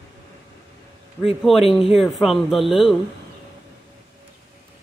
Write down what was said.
Reporting here from the Lou.